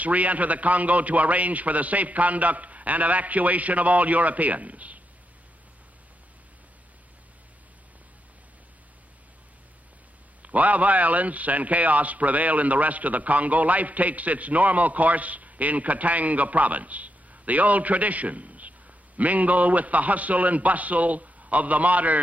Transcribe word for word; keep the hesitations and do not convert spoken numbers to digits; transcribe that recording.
Re-enter the Congo to arrange for the safe conduct and evacuation of all Europeans. While violence and chaos prevail in the rest of the Congo, life takes its normal course in Katanga province. The old traditions mingle with the hustle and bustle of the modern.